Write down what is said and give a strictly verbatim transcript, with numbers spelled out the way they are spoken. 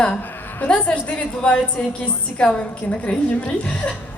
У нас завжди відбуваються якісь цікавинки на країні мрій.